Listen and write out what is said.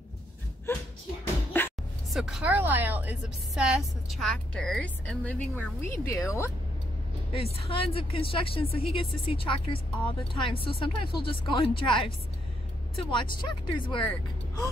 So Carlysle is obsessed with tractors, and living where we do, there's tons of construction, so he gets to see tractors all the time. So sometimes we'll just go on drives to watch tractors work.